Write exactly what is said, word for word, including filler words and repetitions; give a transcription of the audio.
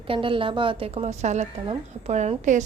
ചിക്കന്റെ എല്ലാ ഭാഗത്തേക്കും മസാല എത്തണം, അപ്പോഴാണ് ടേസ്റ്റ്.